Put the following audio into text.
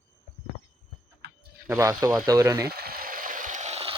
हे बघा, असं वातावरण आहे.